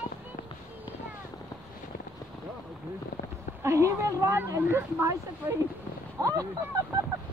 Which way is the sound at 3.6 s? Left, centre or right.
Right.